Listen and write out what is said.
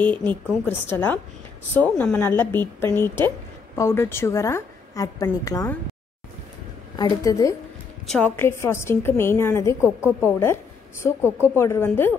நிற்கும் கிறிஸ்டலாக. ஸோ நம்ம நல்லா பீட் பண்ணிவிட்டு பவுடர் சுகராக ஆட் பண்ணிக்கலாம். அடுத்தது chocolate ஃப்ராஸ்டிங்க்கு மெயினானது cocoa powder. So cocoa powder வந்து